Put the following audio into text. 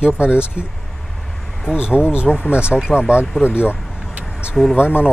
Parece que os rolos vão começar o trabalho por ali, ó. Esse rolo vai manobrar.